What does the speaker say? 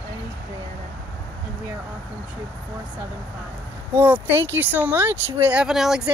My name is Brianna, and we are all from Troop 475. Well, thank you so much, Evan Alexander.